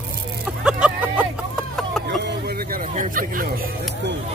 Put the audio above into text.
Yo, but they got a hair sticking up. That's cool.